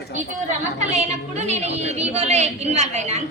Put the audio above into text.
ఇటు రమక్క లేనప్పుడు నేను ఈ వివోలో ఇన్వాల్వ్ అయినా.